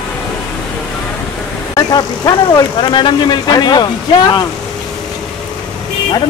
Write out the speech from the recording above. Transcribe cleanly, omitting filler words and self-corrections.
अरे थोड़ा पीछे ना रोहित। अरे मैडम जी मिलते नहीं हो। पीछे। हाँ। मैडम।